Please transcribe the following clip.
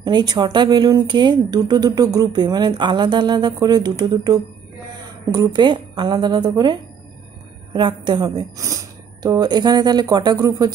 মানে এই ছটা বেলুনকে দুটো দুটো গ্রুপে, মানে আলাদা আলাদা করে দুটো দুটো গ্রুপে আলাদা আলাদা করে রাখতে হবে। তো এখানে তাহলে কটা গ্রুপ হচ্ছে?